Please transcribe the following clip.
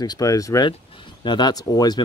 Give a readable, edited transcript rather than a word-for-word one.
Exposed red. Now that's always been